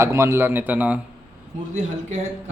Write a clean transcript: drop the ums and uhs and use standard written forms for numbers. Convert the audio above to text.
आगमनला नेताना. मूर्ती हलके आहेत.